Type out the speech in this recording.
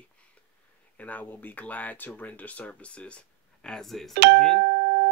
And I will be glad to render services as is. Again,